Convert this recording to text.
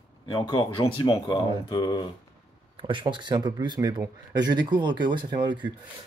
Et encore gentiment, quoi. Ouais. On peut. Ouais, je pense que c'est un peu plus, mais bon. Là, je découvre que ouais, ça fait mal au cul.